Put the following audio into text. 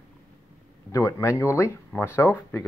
Do it manually myself because